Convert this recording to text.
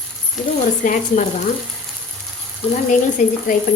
இதுவும் ஒரு ஸ்நாக்ஸ் மாதிரி தான். இந்த மாதிரி நீங்களும் செஞ்சு ட்ரை பண்ணி.